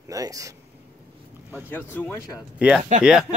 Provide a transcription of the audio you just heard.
Nice. But you have two one shot. Yeah.